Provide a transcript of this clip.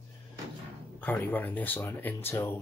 Currently running this on an Intel